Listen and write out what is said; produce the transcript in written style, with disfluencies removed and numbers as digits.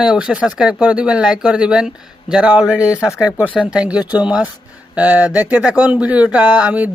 অবশ্যই সাবস্ক্রাইব করে দিবেন, লাইক করে দিবেন। যারা অলরেডি সাবস্ক্রাইব করছেন, thank you so much. দেখতে থাকুন ভিডিওটা। আমি।